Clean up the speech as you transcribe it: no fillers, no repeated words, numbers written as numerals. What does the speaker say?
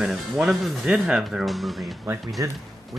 Minute, one of them did have their own movie. Like we